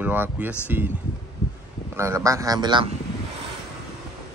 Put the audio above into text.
Loa QSC này, này là bát 25.